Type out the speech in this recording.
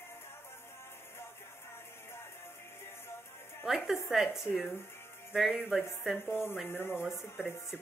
I like the set too. It's very like simple and like minimalistic, but it's super